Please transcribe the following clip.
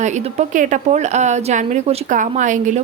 ഇതിപ്പോൾ കേട്ടപ്പോൾ ജാൻമണിയെ കുറിച്ച് കാമായെങ്കിലും.